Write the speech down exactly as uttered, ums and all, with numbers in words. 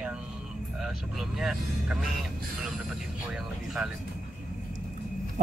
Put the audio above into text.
Yang uh, sebelumnya kami belum dapat info yang lebih valid.